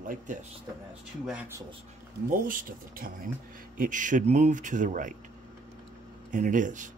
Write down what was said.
Like this, that has two axles. Most of the time, it should move to the right. And it is.